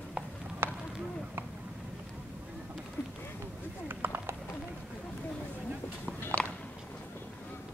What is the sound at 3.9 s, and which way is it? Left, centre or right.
Clip-clop, right.